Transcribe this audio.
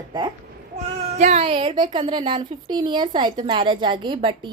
ನಿಜ ಹೇಳ್ಬೇಕಂದ್ರೆ ನಾನು 15 ಇಯರ್ಸ್ ಆಯಿತು ಮ್ಯಾರೇಜ್ ಆಗಿ, ಬಟ್.